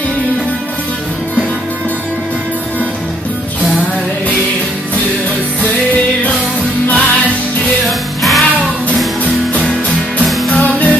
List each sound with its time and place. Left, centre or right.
6.9 s music: left
8.2 s music: centre
10.5 s music: left